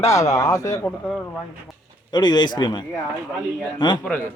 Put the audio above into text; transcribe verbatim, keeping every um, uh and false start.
அதை ஆசையாக கொடுத்து வாங்கி. எப்படி இருக்குது ஐஸ்கிரீமு? சூப்பராக.